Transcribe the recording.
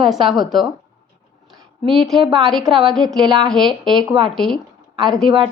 असा होतो. मी इथे बारीक रवा घेतलेला आहे 1 वाटी, अर्धी वाटी.